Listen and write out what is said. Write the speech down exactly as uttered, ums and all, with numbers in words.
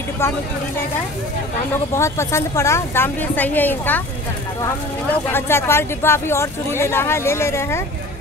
डिब्बा में चूड़ी ले गए तो हम लोग को बहुत पसंद पड़ा, दाम भी सही है इनका। तो हम लोग चार पांच डिब्बा अभी और चूड़ी लेना है, ले ले रहे हैं।